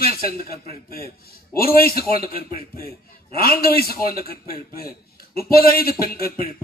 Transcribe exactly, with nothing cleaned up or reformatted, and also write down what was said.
பேர் சேர்ந்து கற்பழிப்பு, ஒரு வயசு குழந்தை கற்பழிப்பு, நான்கு வயசு குழந்தை கற்பழிப்பு, முப்பது வயது பெண் கற்பழிப்பு.